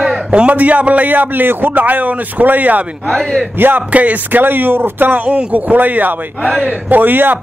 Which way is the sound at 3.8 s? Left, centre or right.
Right.